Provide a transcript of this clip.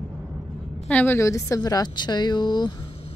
Evo, ljudi se vraćaju.